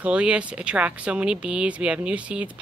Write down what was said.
Coleus attracts so many bees. We have new seeds